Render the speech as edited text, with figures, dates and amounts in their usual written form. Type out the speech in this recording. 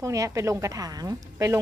พวกนี้ไปลงกระถางไปลง